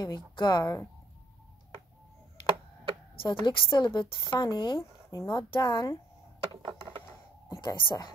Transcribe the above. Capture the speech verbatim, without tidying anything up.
There we go. So it looks still a bit funny. We're not done. Okay, so.